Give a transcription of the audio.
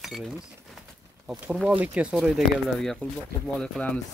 So'raymiz. Hop, qurbonlikka so'raydiganlarga qurbonlik qilamiz.